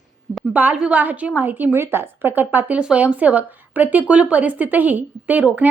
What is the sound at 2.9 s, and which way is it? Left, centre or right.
Speech, right.